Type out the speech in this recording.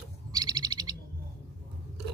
(no speech)